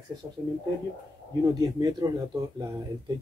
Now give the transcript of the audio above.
Acceso al cementerio y unos 10 metros el techo.